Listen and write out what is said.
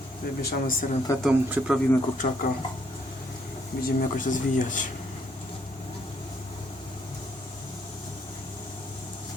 Wymieszamy z serem fetą, przyprawimy kurczaka. Będziemy jakoś to zwijać.